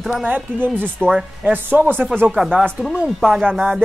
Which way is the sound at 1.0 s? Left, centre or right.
Centre.